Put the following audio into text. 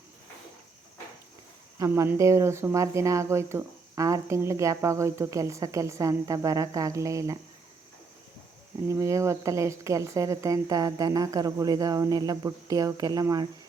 ನಮ್ಮ ಮನೆದೇವರು ಸುಮಾರು ದಿನ ಆಗೋಯ್ತು, 6 ತಿಂಗಳು ಗ್ಯಾಪ್ ಆಗೋಯ್ತು, ಕೆಲಸ ಕೆಲಸ ಅಂತ ಬರೋಕ್ಕಾಗಲೇ ಇಲ್ಲ. ನಿಮಗೆ ಗೊತ್ತಲ್ಲ ಎಷ್ಟು ಕೆಲಸ ಇರುತ್ತೆ ಅಂತ. ದನ ಕರುಗಳಿದಾವೆ, ಅವನ್ನೆಲ್ಲ ಬುಟ್ಟಿ ಅವಕ್ಕೆಲ್ಲ ಮಾಡಿ.